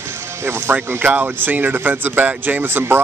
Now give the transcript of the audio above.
We have a Franklin College senior defensive back, Jamison.